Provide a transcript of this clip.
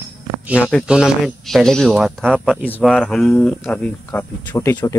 यहाँ पे टूर्नामेंट पहले भी हुआ था, पर इस बार हम अभी काफ़ी छोटे छोटे।